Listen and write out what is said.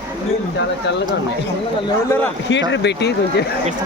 చాలా చల్లగా ఉన్నాయి. హీటర్ పెట్టి కొంచెం.